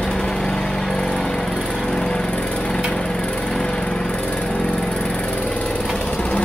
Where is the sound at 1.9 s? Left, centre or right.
Left.